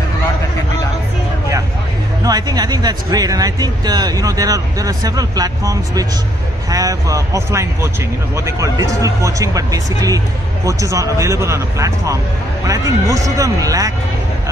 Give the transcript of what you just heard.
There's a lot that can be done. Yeah. No, I think that's great, and I think there are several platforms which have offline coaching. You know what they call digital coaching, but basically coaches are available on a platform. But I think most of them lack.